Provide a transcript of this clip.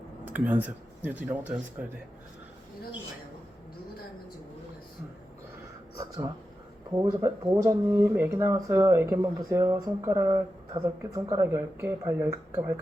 그럼 연습. 이것도 이런 것도 연습해야 돼. 이러는 거 아니야? 막 누구 닮은지 모르겠어. 잠깐만. 보호자님, 애기 나왔어요. 애기 한번 보세요. 손가락 5개, 손가락 10개, 발 10개, 발.